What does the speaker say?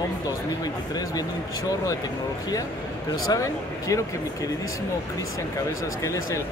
2023, viendo un chorro de tecnología, pero ¿saben? Quiero que mi queridísimo Cristian Cabezas, que él es el